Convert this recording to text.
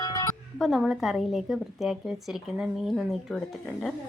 അപ്പോൾ നമ്മൾ കറിയിലേക്ക് വൃത്തിയാക്കി വെച്ചിരിക്കുന്ന മീനൊന്ന് ഇട്ട് കൊടുത്തിട്ടുണ്ട്.